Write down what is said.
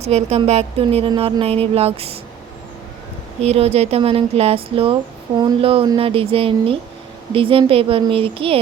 Welcome back to Niran R Naini vlogs. ఈరోజైతే మనం క్లాస్లో ఫోన్లో ఉన్న డిజైన్ని డిజైన్ పేపర్ మీదకి.